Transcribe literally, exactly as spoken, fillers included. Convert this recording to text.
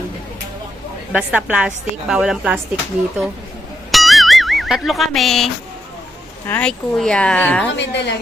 Basta plastic, bawal ang plastic dito. Tatlo kami. Hi, kuya. Kami dala.